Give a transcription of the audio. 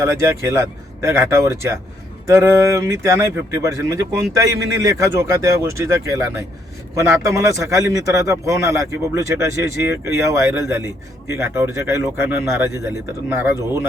झाला ज्या खेळात त्या घाटावरच्या, तर मी त्यांनाही 50%, म्हणजे कोणताही मी लेखाजोखा त्या गोष्टीचा केला नाही. पण आता मला सकाळी मित्राचा फोन आला की बबलू शेट, अशी अशी एक या व्हायरल झाली की घाटावरच्या काही लोकांना नाराजी झाली, तर नाराज होऊ.